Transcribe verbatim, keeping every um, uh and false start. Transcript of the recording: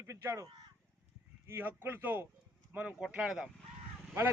కల్పించాడు. ఈ హక్కులతో మనం కొట్లాడదాం. మన.